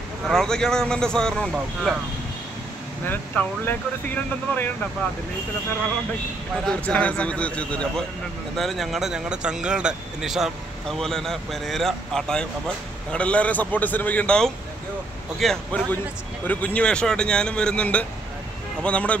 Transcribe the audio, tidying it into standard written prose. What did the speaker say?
എറണാകുളത്തേക്കാണ് അണ്ണന്റെ സഹകരണം ഉണ്ടാവും അല്ലേ? ടൗണിലേക്ക് ഒരു സീൻ ഉണ്ടെന്ന് പറയുന്നുണ്ട്. അപ്പൊ അതില് ചിലപ്പോ എറണാകുളം ഉണ്ടെങ്കിൽ. തീർച്ചയായും തീർച്ചയായും തീർച്ചയായും. അപ്പോൾ എന്തായാലും ഞങ്ങളുടെ ചങ്കളുടെ നിഷാം, അതുപോലെ തന്നെ പെരേര, ആട്ടായം, അപ്പോൾ ഞങ്ങളുടെ എല്ലാവരുടെയും സപ്പോർട്ട് സിനിമയ്ക്ക് ഉണ്ടാവും. ഓക്കെ, അപ്പോൾ ഒരു കുഞ്ഞു വേഷമായിട്ട് ഞാനും വരുന്നുണ്ട്. അപ്പോൾ നമ്മുടെ